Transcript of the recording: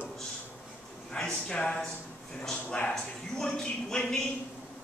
The nice guys finish last. If you want to keep Whitney,